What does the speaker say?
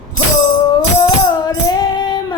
હો રે.